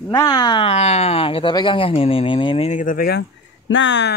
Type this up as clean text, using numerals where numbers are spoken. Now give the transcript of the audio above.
Nah, kita pegang ya. Nih, kita pegang. Nah.